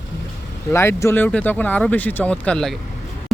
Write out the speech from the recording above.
Light জ্বলে ওঠে তখন আরও বেশি চমৎকার লাগে।